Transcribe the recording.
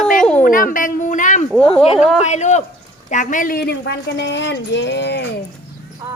แบ่งหมูน้ำแบ่งหมูน้ำ โอ้โห เขียนลงไปลูก จากแม่ลี1,000คะแนน เย่